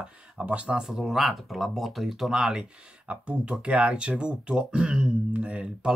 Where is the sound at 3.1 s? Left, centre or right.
Right.